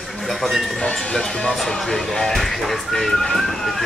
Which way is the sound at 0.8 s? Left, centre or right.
Left.